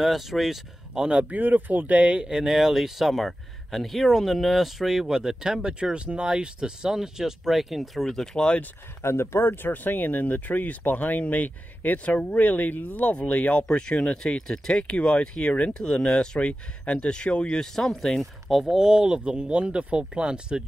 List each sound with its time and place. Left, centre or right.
0.0 s speech: centre
0.9 s speech: right
1.3 s speech: right
2.2 s speech: centre
8.2 s speech: centre
9.0 s speech: left
12.2 s speech: left
12.4 s speech: left
13.2 s speech: left
15.7 s speech: left
16.3 s speech: left
17.6 s speech: centre
18.5 s speech: centre
18.8 s speech: centre